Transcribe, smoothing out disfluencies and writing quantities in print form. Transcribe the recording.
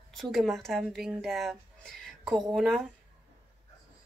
Zugemacht haben wegen der Corona.